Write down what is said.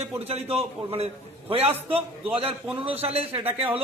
পরিচালিত মানে হয়ে আসতো। 2015 সালে সেটাকে হলো।